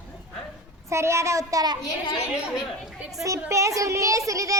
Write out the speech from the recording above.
ಸರಿಯಾದ ಉತ್ತರ ಸಿಪ್ಪೆ ಸುಲಿ. ಸುಲಿದ.